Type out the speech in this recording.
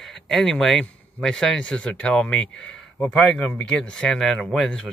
Anyway, my scientists are telling me we're probably going to be getting Santa Ana winds, which